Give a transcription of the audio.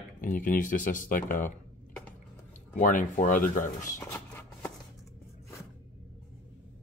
And you can use this as like a warning for other drivers.